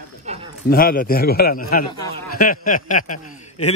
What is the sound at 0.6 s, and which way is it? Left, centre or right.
A man's voice, left.